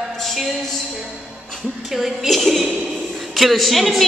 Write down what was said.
Shoes are killing me. Killer shoes.